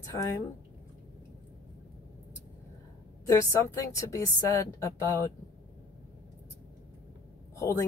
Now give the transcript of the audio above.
Time. There's something to be said about holding